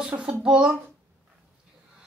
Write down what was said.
Футбола.